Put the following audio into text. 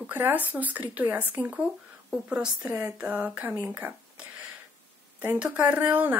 Krásnu skrytú jaskynku uprostred kamienka. Tento karneol.